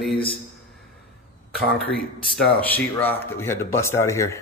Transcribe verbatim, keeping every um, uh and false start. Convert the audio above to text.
These concrete style sheetrock that we had to bust out of here.